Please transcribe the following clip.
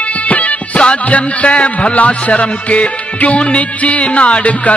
साजन तै भला शर्म के क्यों नीची नाड़ कर।